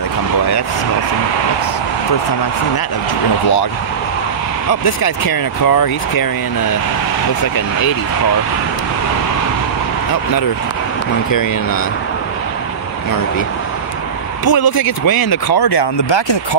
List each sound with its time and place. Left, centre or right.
4.6 s speech: left
14.4 s speech: left